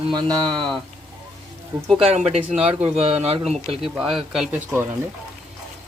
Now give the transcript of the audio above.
మన ఉప్పు కారం పట్టేసి నాటుకోడి ముక్కలకి బాగా కలిపేసుకోవాలండి.